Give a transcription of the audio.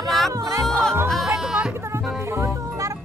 Aku. Kemarin kita nonton di YouTube.